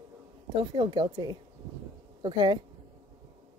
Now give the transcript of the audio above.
Don't feel guilty, okay?